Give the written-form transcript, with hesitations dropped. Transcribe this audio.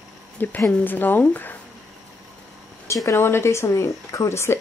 your pins along. You're going to want to do something called a slip